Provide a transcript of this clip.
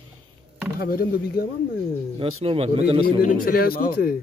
ውሃ በደንብ ቢገባም That's normal፣ መቀነስ ነው። ይሄንንም ስለያዝኩት።